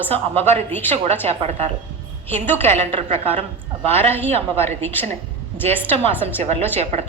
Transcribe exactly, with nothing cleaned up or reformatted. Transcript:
అమ్మవారి దీక్ష కూడా చేపడతారు. హిందూ క్యాలెండర్ ప్రకారం వారాహి అమ్మవారి దీక్షను జ్యేష్ఠ మాసం చివరిలో చేపడతారు.